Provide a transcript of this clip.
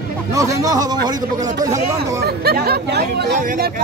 No se enoja, don Jorito, porque la estoy saludando. Ya.